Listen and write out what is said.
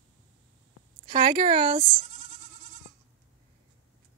Hi, girls.